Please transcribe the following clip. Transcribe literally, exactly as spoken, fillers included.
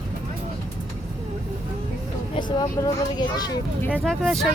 Neyse, ben buraları geçeyim. Evet arkadaşlar.